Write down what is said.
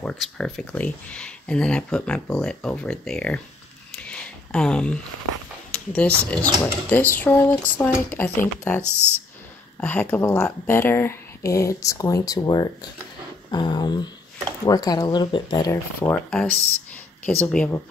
Works perfectly. And then I put my bullet over there. This is what this drawer looks like. I think that's a heck of a lot better. It's going to work out a little bit better for us. Kids will be able to